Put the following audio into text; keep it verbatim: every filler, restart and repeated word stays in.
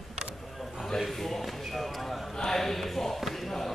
J P.